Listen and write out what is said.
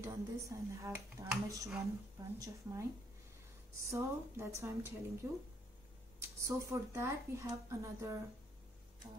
Done this and have damaged one bunch of mine, so that's why I'm telling you. So for that we have another.